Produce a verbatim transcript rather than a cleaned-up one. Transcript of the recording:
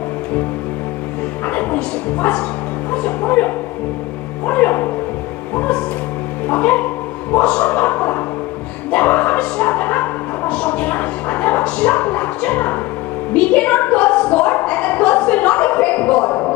आनी मनीस fast fast पळयो पळयो कोणूच ओके बसून मारता देवाक आमी शिराप दिना, देवाक शकना आनी देवाक शिराप लागचें ना. We cannot curse God and the curse will not affect God.